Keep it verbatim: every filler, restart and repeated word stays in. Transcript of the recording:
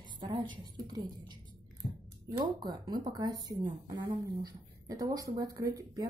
Вторая часть и третья часть. Елка мы пока отстегнем, она нам не нужна. Для того, чтобы открыть первую.